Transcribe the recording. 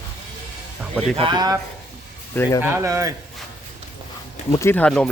สวัสดีครับ เป็นยังไงบ้าง เช้าเลย เมื่อกี้ทานนม